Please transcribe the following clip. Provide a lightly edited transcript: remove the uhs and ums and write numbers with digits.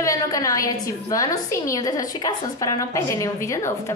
Inscrevendo no canal e ativando o sininho das notificações para não perder nenhum vídeo novo, tá?